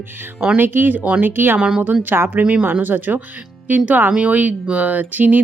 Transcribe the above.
অনেকেই অনেকেই আমার মতন চা প্রেমী মানুষ আছো, কিন্তু আমি ওই চিনি।